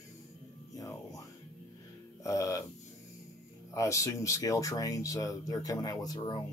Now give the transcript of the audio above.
You know, I assume ScaleTrains, they're coming out with their own